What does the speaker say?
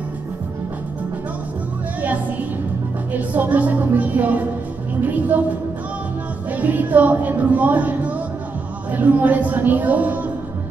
Y así, el soplo se convirtió en grito, el grito en rumor, el rumor en sonido.